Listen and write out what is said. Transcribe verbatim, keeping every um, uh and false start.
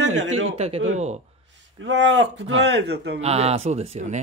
も言っていたけど、今は断られちゃったもんね。ああ、そうですよね。